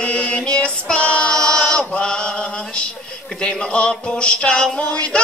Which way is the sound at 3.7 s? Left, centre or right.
Left.